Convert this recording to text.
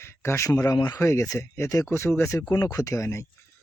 ঘাস মারা আমার হয়ে গেছে, এতে কচু গাছের কোনো ক্ষতি হয় নাই।